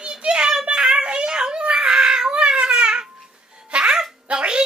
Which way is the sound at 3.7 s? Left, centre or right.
Centre.